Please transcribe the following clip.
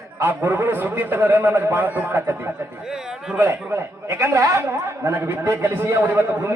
ಆ ಗುರುಗಳು ಸುದ್ದಿ ತೆಗೆದ್ರೆ ನನಗೆ ಬಹಳ ದುಃಖ ಆಕತಿ. ಗುರುಗಳೇ, ಯಾಕಂದ್ರ ನನಗೆ ವಿದ್ಯೆ ಕಲಿಸಿ ಅವ್ರು ಇವತ್ತು ಭೂಮಿ.